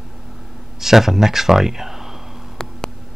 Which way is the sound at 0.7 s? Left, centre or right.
Centre.